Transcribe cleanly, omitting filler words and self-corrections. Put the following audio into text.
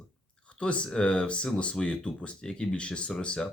Хтось в силу своєї тупості, як і більшість соросят,